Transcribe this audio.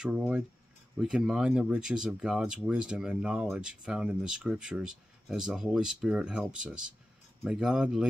We can mine the riches of God's wisdom and knowledge found in the Scriptures as the Holy Spirit helps us. May God lead.